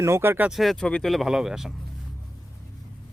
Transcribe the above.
নৌকার কাছে ছবি তুলে ভালো হবে, আসেন।